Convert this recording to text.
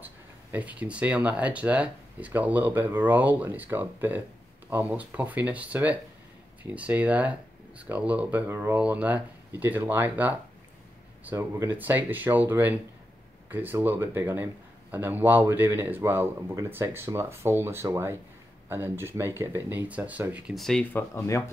If you can see on that edge there, it's got a little bit of a roll and it's got a bit of almost puffiness to it. If you can see there, it's got a little bit of a roll on there. You didn't like that. So we're going to take the shoulder in because it's a little bit big on him. And then while we're doing it as well, we're going to take some of that fullness away and then just make it a bit neater. So if you can see on the opposite